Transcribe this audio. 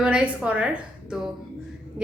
Memorise করার। তো।